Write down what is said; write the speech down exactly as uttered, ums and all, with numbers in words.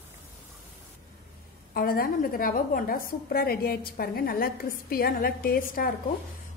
அவ்வளோதான், நம்மளுக்கு ரவை போண்டா சூப்பராக ரெடி ஆயிடுச்சு பாருங்கள். நல்லா கிறிஸ்பியாக நல்லா டேஸ்ட்டாக இருக்கும்.